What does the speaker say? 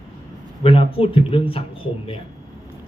เวลาพูดถึงเรื่องสังคมเนี่ย